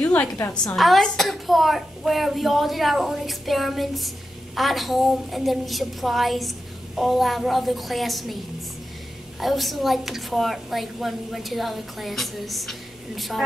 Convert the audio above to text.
You like about science? I like the part where we all did our own experiments at home and then we surprised all our other classmates. I also like the part like when we went to the other classes and saw.